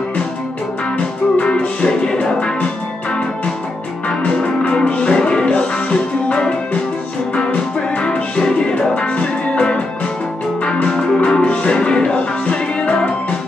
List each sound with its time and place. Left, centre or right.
0.9 s music: left
4.6 s music: left